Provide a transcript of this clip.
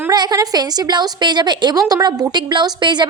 তোমরা এখানে fancy blouse পেয়ে যাবে এবং তোমরা বুটিক ব্লাউজ পেয়ে যাবে।